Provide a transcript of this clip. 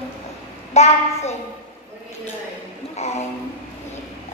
Dancing. What are you doing? And